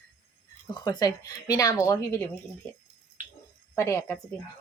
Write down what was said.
โอ้โหใส่ มีนาบอกว่าพี่ใบหลิวไม่กินเผ็ด ปลาแดกก็จะเป็น